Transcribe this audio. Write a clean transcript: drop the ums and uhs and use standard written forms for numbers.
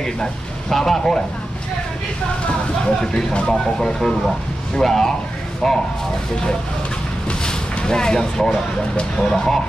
来，300块来，我这边300块过来考虑啊，对吧？哦，好，谢谢。一样一样收了，一样一样收了哈。